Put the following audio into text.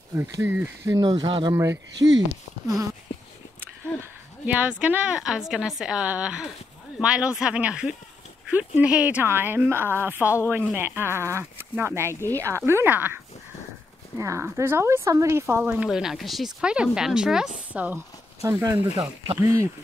And she knows how to make cheese. Mm-hmm. Yeah, I was gonna say, Milo's having a hoot and hey time following, not Maggie, Luna. Yeah, there's always somebody following Luna because she's quite adventurous. So sometimes we got beef.